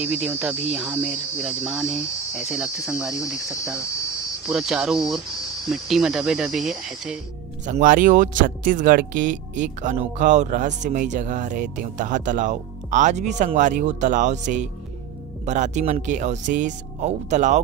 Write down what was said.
देवी देवता भी यहाँ में विराजमान है ऐसे लगते संगवारी हो। देख सकता पूरा चारों ओर मिट्टी में दबे दबे है ऐसे। संगवारी हो, छत्तीसगढ़ के एक अनोखा और रहस्यमयी जगह हरे देवदहा तालाब। आज भी संगवारी हो तालाब से बाराती मन के अवशेष और तालाब।